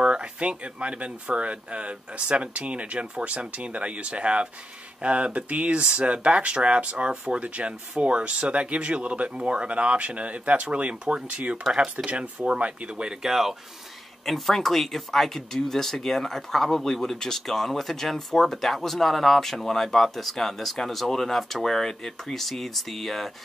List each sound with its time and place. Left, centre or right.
0.0 s speech: right
12.4 s speech: right
13.3 s speech: centre
14.2 s speech: centre